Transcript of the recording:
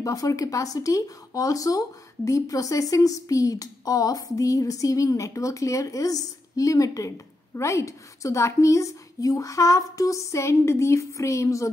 Buffer capacity, also the processing speed of the receiving network layer is limited, right? So that means you have to send the frames or